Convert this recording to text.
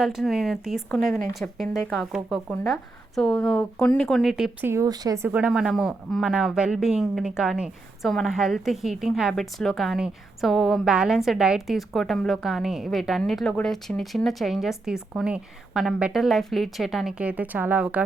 నేను తీసుకునేది నేను చెప్పిందే కాకోకుండా, సో కొన్ని కొన్ని టిప్స్ యూస్ చేసి కూడా మనము మన వెల్ బీయింగ్ని కానీ, సో మన హెల్త్ ఈటింగ్ హ్యాబిట్స్లో కానీ, so balance diet తీసుకోవటంలో కానీ, వీటన్నిటిలో కూడా చిన్న చిన్న చేంజెస్ తీసుకొని మనం better life lead చేయడానికి అయితే చాలా అవకాశం.